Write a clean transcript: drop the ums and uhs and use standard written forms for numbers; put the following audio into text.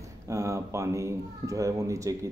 पानी जो है वो नीचे की।